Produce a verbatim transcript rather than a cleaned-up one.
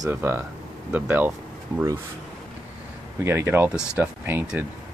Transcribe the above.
Of uh, the bell roof. We gotta get all this stuff painted.